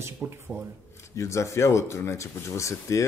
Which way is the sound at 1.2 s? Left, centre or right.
Left.